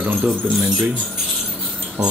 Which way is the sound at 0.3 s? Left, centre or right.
Centre.